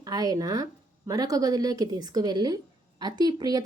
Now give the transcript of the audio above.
ఆయన మరొక గదిలోకి తీసుకువెళ్ళి అతి ప్రియ.